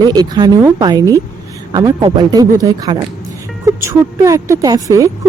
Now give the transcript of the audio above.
এখানেও পাইনি। আমার কপালটাই বোধহয় খারাপ। খুব ছোট্ট একটা ক্যাফে, খুব।